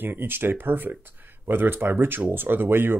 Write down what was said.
Each day perfect, whether it's by rituals or the way you